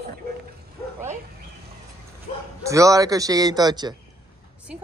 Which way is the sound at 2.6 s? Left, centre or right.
Centre.